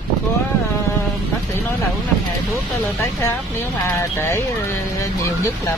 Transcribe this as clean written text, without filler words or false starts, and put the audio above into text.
Có bác sĩ nói là uống 5 ngày thuốc lên tái khám, nếu mà trễ nhiều nhất là.